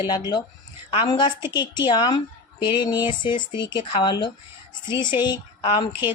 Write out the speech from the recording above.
লাগলো। আম গাছ থেকে একটি আম পেড়ে নিয়ে এসে স্ত্রীকে খাওয়ালো। স্ত্রী সেই আম খেয়ে।